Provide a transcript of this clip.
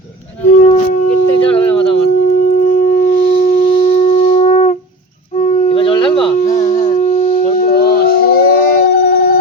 এর থেকে জল হবে না মাথা আমার। এবার জল ঢালবা? হ্যাঁ। সর্বনাশ।